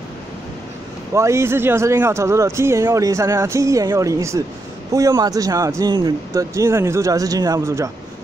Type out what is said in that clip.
我一是金融射箭考操作的 TN 2013 TN 2014，普悠玛之强啊，今日的女主角是今天不主角。